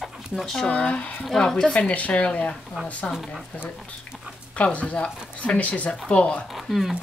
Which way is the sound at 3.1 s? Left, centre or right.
Centre.